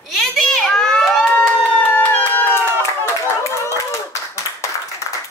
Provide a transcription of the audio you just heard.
7.